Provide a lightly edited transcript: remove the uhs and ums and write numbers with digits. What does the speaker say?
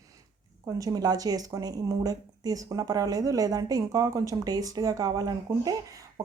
కొంచెం ఇలాచి వేసుకొని ఈ మూడు తీసుకున్నా పర్వాలేదు, లేదంటే ఇంకా కొంచెం టేస్ట్గా కావాలనుకుంటే.